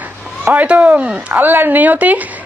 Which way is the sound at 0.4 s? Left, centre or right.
Right.